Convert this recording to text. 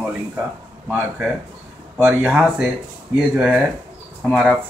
का मार्क है। और यहाँ से ये जो है हमारा।